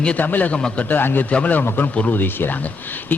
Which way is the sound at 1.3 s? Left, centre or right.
Left.